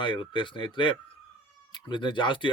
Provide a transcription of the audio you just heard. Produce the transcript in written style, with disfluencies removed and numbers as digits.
ಇರುತ್ತೆ ಸ್ನೇಹಿತರೆ. ಇದನ್ನ ಜಾಸ್ತಿ.